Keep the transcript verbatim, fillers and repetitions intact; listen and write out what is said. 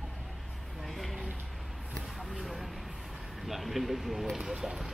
ไหนก็ไม่ ไม่รู้ ไหนไม่รู้ตัวเว้ย